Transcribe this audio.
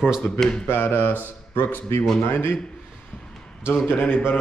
Course, the big badass Brooks B190. Doesn't get any better.